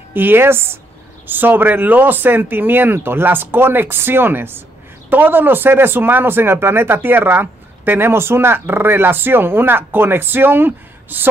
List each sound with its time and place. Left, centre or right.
0.1 s speech: right